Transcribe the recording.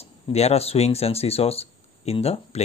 There are swings and seesaws in the play.